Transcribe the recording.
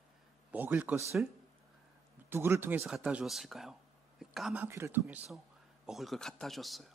먹을 것을 누구를 통해서 갖다 주었을까요? 까마귀를 통해서 먹을 걸 갖다 주었어요.